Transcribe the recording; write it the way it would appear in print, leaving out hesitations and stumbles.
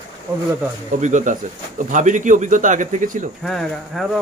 অভিজ্ঞতা আছে। অভিজ্ঞতা আছে। তো ভাবির কি অভিজ্ঞতা আগে থেকে ছিল? হ্যাঁ, হ্যাঁ।